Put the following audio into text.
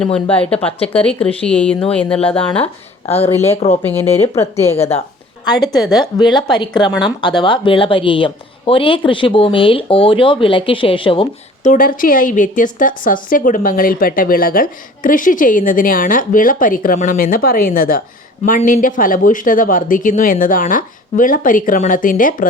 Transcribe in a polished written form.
മുൻപായിട്ട് പച്ചക്കറി കൃഷി ചെയ്യുന്നു എന്നുള്ളതാണ് റിലേ ക്രോപ്പിങ്ങിന്റെ ഒരു പ്രത്യേകത. അടുത്തത് വിളപരിക്രമണം അഥവാ വിളപര്യയം. ഒരേ കൃഷിഭൂമിയിൽ ഓരോ വിളയ്ക്ക് ശേഷവും തുടർച്ചയായി വ്യത്യസ്ത സസ്യകുടുംബങ്ങളിൽപ്പെട്ട വിളകൾ കൃഷി ചെയ്യുന്നതിനെയാണ് വിളപരിക്രമണം എന്ന് പറയുന്നത്. മണ്ണിന്റെ ഫലഭൂയിഷ്ഠത വർദ്ധിക്കുന്നു എന്നതാണ് വിളപരിക്രമണത്തിന്റെ.